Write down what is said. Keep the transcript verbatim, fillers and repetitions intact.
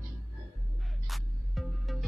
(no speech)